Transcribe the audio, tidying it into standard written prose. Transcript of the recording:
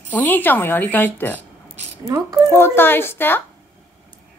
お兄ちゃんもやりたいって。なく交代して。